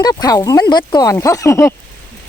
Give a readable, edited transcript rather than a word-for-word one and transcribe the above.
กับเขาวมันเบิดก่อนเขา